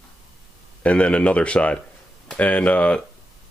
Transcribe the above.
And then another side. And